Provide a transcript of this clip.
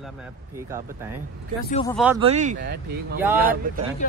मैं ठीक, आप बताएं। कैसे हो फवाद भाई? मैं ठीक हूँ यार, ठीक है।